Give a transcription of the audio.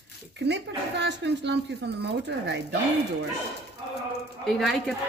Knippert het waarschuwingslampje van de motor, rijd dan niet door. Nou, ik heb